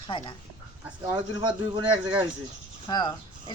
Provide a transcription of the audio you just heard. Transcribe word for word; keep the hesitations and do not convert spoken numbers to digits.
খায় না। আজকে অনেকদিন পর দুই বোনে এক জায়গায় হয়েছে। হ্যাঁ।